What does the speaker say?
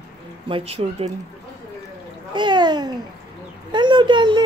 My children. Yeah. Hello, darling.